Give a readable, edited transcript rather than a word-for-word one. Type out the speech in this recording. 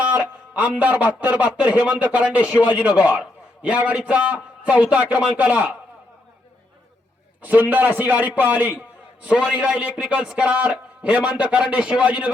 आमदार 7272 हेमंत करंडे शिवाजीनगर या गाडीचा चौथा क्रमांकाला. सुंदर अशी गाडी पाहिली. सोनहिरा इलेक्ट्रिकल्स कराड, हेमंत करंडे शिवाजीनगर.